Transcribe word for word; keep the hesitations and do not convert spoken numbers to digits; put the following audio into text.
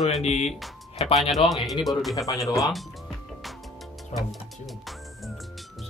Yang di HEPA-nya doang ya, ini baru di HEPA-nya doang. Terlalu kecil untuk.